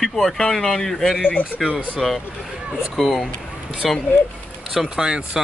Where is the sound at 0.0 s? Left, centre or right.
Centre.